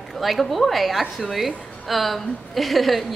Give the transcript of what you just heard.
Like a boy, actually.